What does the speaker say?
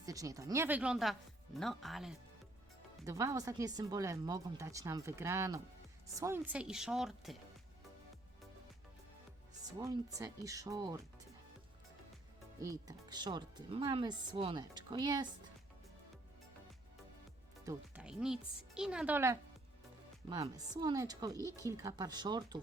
To nie wygląda, no ale dwa ostatnie symbole mogą dać nam wygraną. Słońce i shorty. Słońce i shorty. I tak, shorty mamy, słoneczko jest. Tutaj nic. I na dole mamy słoneczko i kilka par shortów.